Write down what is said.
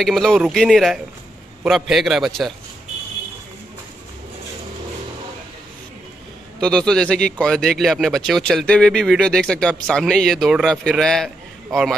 कि मतलब वो रुक ही नहीं रहा है, पूरा फेंक रहा है बच्चा। तो दोस्तों जैसे कि देख लिया अपने बच्चे को चलते हुए भी वीडियो देख सकते हो आप, सामने ही ये दौड़ रहा फिर रहा है और।